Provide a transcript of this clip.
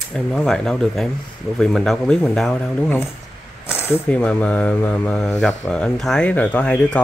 Em nói vậy đâu được em, bởi vì mình đâu có biết mình đau đâu, đúng không? Trước khi mà gặp anh Thái rồi có hai đứa con.